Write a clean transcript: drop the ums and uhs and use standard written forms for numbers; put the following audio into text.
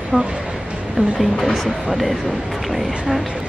Jag vet inte en soffa, det är sånt trä här.